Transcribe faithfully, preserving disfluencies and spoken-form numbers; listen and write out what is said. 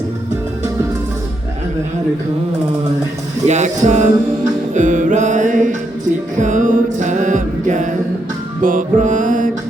I'm a hardcore. อยากทำอะไรที่เขาทำกัน บอกรัก。